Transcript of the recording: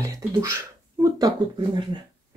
И душ. Вот так вот примерно.